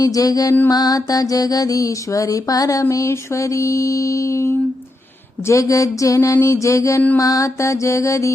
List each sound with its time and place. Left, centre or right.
0.0 s mantra: left
0.7 s music: left
3.1 s mantra: left
7.2 s mantra: left